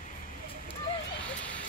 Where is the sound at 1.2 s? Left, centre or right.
Centre.